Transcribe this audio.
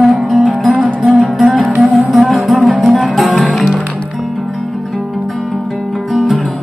(no speech)